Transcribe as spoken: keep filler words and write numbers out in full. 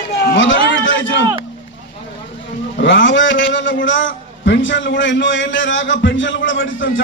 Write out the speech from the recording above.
మొదటి విడత ఇచ్చినాం. రాబోయే రోజుల్లో కూడా పెన్షన్లు కూడా ఎన్నో ఏళ్ళే రాక పెన్షన్లు కూడా పట్టిస్తాం.